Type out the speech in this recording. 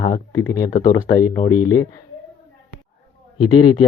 ಹಾಕ್ತಿದ್ದೀನಿ ಅಂತ ತೋರಿಸ್ತಾ ಇದ್ದೀನಿ ನೋಡಿ ಇಲ್ಲಿ. ಇದೇ ರೀತಿ.